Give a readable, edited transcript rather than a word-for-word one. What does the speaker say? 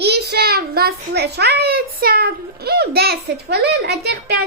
І ще в нас лишається, ну, 10 хвилин, а тих 5.